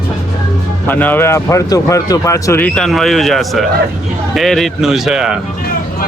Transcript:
અને હવે આ ફરતું ફરતું પાછું રિટર્ન વયું જશે, એ રીતનું છે આ.